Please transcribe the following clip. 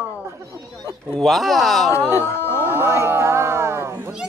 Wow! Oh my God.